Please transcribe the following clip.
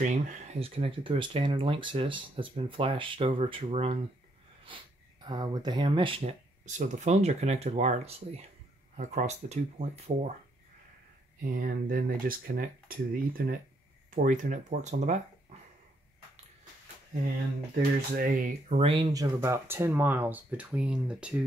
Stream is connected through a standard Linksys that's been flashed over to run with the Ham Meshnet. So the phones are connected wirelessly across the 2.4, and then they just connect to the Ethernet, 4 Ethernet ports on the back. And there's a range of about 10 miles between the two